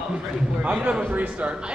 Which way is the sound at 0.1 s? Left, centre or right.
Right.